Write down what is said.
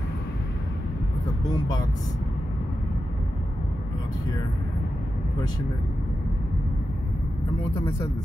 With a boombox out here pushing it. Remember one time I said the